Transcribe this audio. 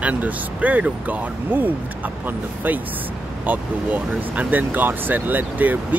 And the Spirit of God moved upon the face of the waters. And then God said, let there be.